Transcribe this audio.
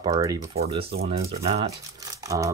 Already before this one is or not.